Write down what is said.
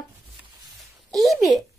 İyi bir.